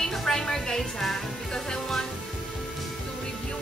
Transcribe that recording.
The primer, guys, ha, because I want to review.